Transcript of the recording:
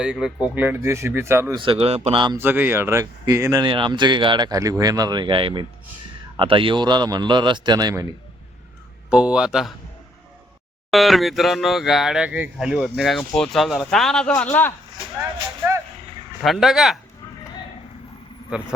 इकडे कोकलँड JCB चालू आहे सगळं, पण आमचं काही अडरक येणार नाही, आमच्या काही गाड्या खाली होणार नाही काय माहीत. आता येऊ राहिलं म्हणलं रस्त्या नाही म्हणे, पाहू आता. तर मित्रांनो, गाड्या काही खाली होत नाही, काय पाऊस चालू झाला. का नाचं म्हणला थंड का तर.